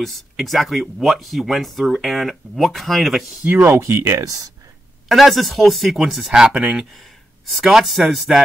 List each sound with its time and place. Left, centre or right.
0.0 s speech: centre
3.4 s speech: right
4.2 s speech: right
5.0 s speech: centre